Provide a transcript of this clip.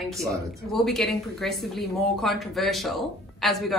Thank you. Excited. We'll be getting progressively more controversial as we go.